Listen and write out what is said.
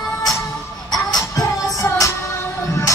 앞에서.